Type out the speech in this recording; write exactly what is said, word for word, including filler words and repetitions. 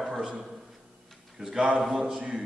Person, because God wants you.